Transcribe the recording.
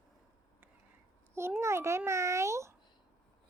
ยิ้มหน่อยได้ไหม